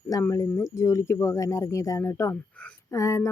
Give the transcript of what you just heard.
നമ്മളിന്ന് ജോലിക്ക് പോകാൻ ഇറങ്ങിയതാണ് കേട്ടോ.